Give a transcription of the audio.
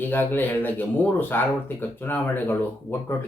ಈಗಾಗಲೇ ಹೇಳಿದಾಗೆ ಮೂರು ಸಾರ್ವತ್ರಿಕ ಚುನಾವಣೆಗಳು ಒಟ್ಟೊಟ್ಟಿಗೆ.